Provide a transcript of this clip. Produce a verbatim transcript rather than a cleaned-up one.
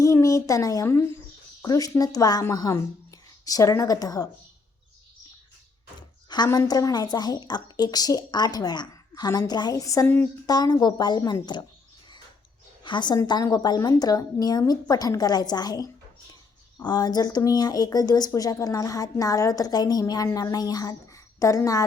मे तनयं कृष्ण त्वामहं शरणगतः. हा मंत्र म्हणायचा आहे एकशे आठ वेळा. हा मंत्र आहे संतान गोपाल मंत्र. हा संतान गोपाल मंत्र नियमित पठण करायचा आहे. जर तुम्ही एकच दिवस पूजा करणार आहात, नारळ तर काही नेहमी आणणार नाही आहात, तर नारळ.